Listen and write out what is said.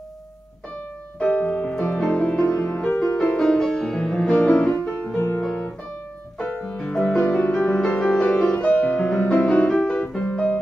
(no speech)